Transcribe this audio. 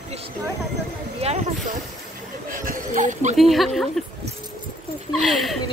কৃষ্ণৰ সাজত না বিয়াৰ সাজত? বিয়াৰ।